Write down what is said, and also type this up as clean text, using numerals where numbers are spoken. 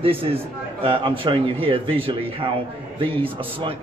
This is, I'm showing you here visually how these are slightly